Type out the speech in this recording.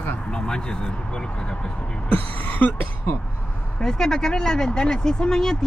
No manches, eso fue lo que se apestó bien feo. Pero es que para qué abres las ventanas, si esa maña.